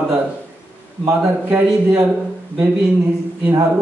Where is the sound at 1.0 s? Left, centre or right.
Right.